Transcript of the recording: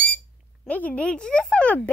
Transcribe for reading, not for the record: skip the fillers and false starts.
Megan, did you just have a